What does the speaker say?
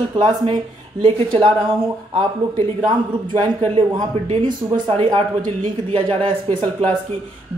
Class में लेके चला रहा हूँ। आप लोग Telegram group join कर ले, वहाँ पे डेली सुबह 8:30 बजे लिंक दिया जा रहा है स्पेशल क्लास की।